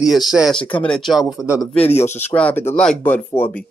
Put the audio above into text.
The Assassin, coming at y'all with another video. Subscribe, hit the like button for me.